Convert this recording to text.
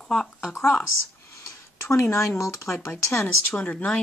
across. 29 multiplied by 10 is 290.